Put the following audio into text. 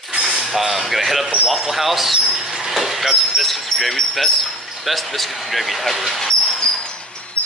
I'm gonna hit up the Waffle House, grab some biscuits and gravy, the best biscuits and gravy ever.